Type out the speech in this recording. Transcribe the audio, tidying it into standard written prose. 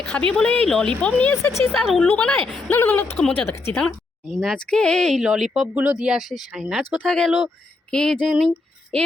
খাবি বলে এই ললিপপ নিয়ে এসেছিস আর উল্লু বানায়। দাঁড়া দাঁড়া, তোকে মজা দেখাচ্ছি, দাঁড়া। সাইনাজকে এই ললিপপগুলো দিয়ে আসে। সাইনাজ কোথায় গেল কে জানি। এ।